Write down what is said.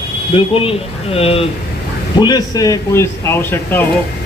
बिल्कुल पुलिस से कोई आवश्यकता हो।